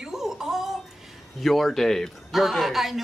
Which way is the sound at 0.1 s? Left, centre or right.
Centre.